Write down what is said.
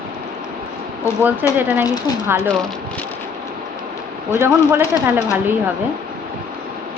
ও বলছে যে এটা নাকি খুব ভালো। ও যখন বলেছে তাহলে ভালোই হবে।